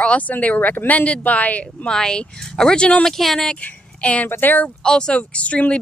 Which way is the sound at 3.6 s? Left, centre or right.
Left.